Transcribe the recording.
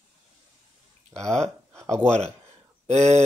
Tá? Agora,